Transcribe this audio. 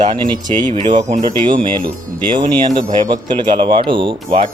దానిని చేయి విడువకుండుటయు మేలు. దేవుని యందు భయభక్తులు గలవాడు వాటి.